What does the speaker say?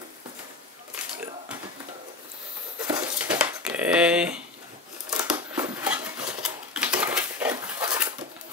Oke.